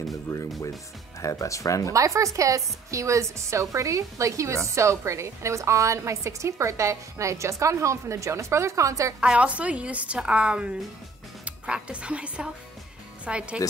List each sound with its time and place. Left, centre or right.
0.1 s speech: left
1.9 s a woman's voice: right
9.2 s a woman's voice: centre